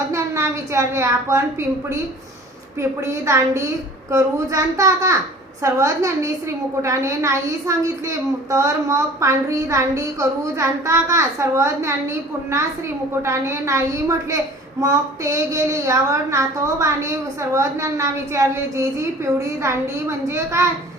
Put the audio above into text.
सर्वज्ञांना विचारले, आपण पिंपळी दांडी करू जाणता का? सर्वज्ञांनी श्रीमुकुटाने नाही सांगितले. तर मग पांढरी दांडी करू जाणता का? सर्वज्ञांनी पुन्हा श्रीमुकुटाने नाही म्हटले. मग ते गेले. यावर नाथोबाने सर्वज्ञांना विचारले, जीजी, पिवळी दांडी म्हणजे काय?